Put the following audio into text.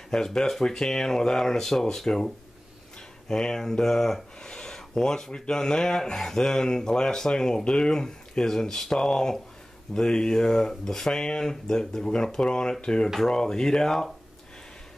As best we can without an oscilloscope. And once we've done that, then the last thing we'll do is install the fan that we're going to put on it to draw the heat out.